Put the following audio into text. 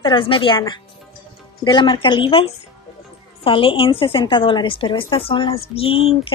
Pero es mediana. De la marca Levi's. Sale en $60, pero estas son las bien